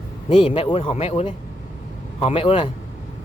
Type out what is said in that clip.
นี่แม่อุ้นหอมแม่อุ้นเนี่ย หอมแม่อุ้นอ่ะ